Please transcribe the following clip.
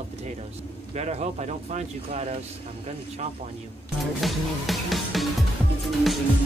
Potatoes. Better hope I don't find you, GLaDOS. I'm gonna chomp on you. Trust me, it's an easy.